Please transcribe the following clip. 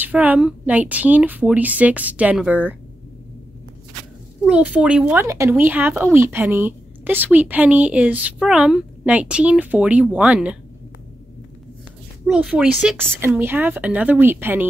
From 1946 Denver. Roll 41, and we have a wheat penny. This wheat penny is from 1941. Roll 46, and we have another wheat penny.